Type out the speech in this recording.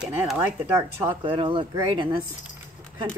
In it. I like the dark chocolate. It'll look great in this country.